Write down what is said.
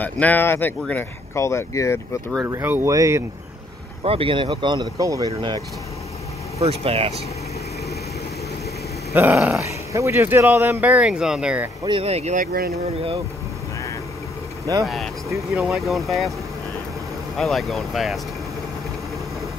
Now I think we're gonna call that good. Put the rotary hoe away and probably gonna hook onto the cultivator next. First pass. We just did all them bearings on there. What do you think? You like running the rotary hoe? Nah. No? Fast. Dude, you don't like going fast? Nah. I like going fast.